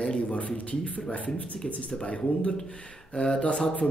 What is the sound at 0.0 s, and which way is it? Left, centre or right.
A man's voice, left.